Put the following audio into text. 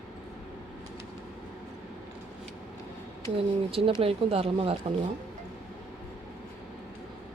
இதை நீங்கள் சின்ன பிள்ளைகளுக்கும் தாராளமாக வேர் பண்ணலாம்.